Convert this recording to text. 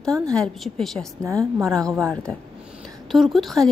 Hərbiçi peşəsinə marağı vardı. Turqut.